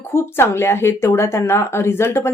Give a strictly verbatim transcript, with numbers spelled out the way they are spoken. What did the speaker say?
खूप चांगले आहेत, तेवढा त्यांना रिझल्ट पण.